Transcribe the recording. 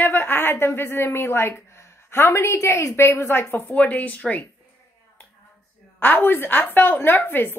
I had them visiting me like, how many days, babe? Was like for 4 days straight. I felt nervous.